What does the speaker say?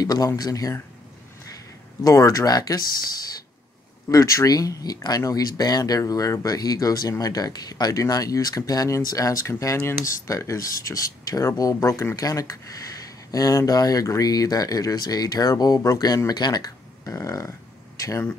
He belongs in here. Lord Drakus. Lutri, I know he's banned everywhere, but he goes in my deck. I do not use companions as companions. That is just terrible, broken mechanic. And I agree that it is a terrible, broken mechanic.